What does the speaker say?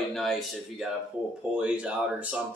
Nice if you got to pull pulleys out or something.